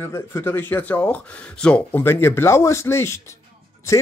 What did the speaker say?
Füttere ich jetzt ja auch. So, und wenn ihr blaues Licht